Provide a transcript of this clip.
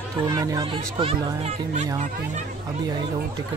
तो मैंने अब इसको बुलाया कि मैं यहाँ पे हूँ, अभी आएगा वो टिकट।